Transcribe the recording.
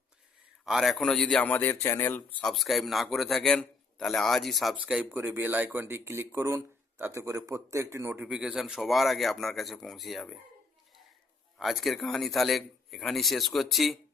আর এখনও যদি আমাদের চ্যানেল সাবস্ক্রাইব না করে থাকেন, তাহলে আজই সাবস্ক্রাইব করে বেল আইকনটি ক্লিক করুন, তাতে করে প্রত্যেকটি নোটিফিকেশান সবার আগে আপনার কাছে পৌঁছে যাবে। আজকের কাহানি তাহলে এখানেই শেষ করছি।